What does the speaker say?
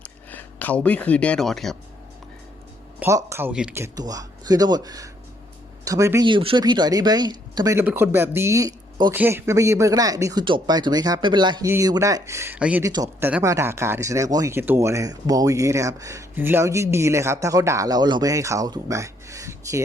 เขาไม่คืนแน่นอนครับ เพราะเขาเห็นแก่ตัว คือทั้งหมด ทำไมไม่ยืมช่วยพี่หน่อยได้ไหมทำไมเราเป็นคนแบบนี้ โอเค ไม่ไปยืมก็ได้ นี่คือจบไปถูกไหมครับ ไม่เป็นไรยืมก็ได้เอาอย่างที่จบ แต่ถ้ามาด่ากราดแสดงว่าเห็นแก่ตัวนะฮะมองอย่างนี้นะครับ แล้วยิ่งดีเลยครับ ถ้าเขาด่าเราเราไม่ให้เขาถูกไหม โอเค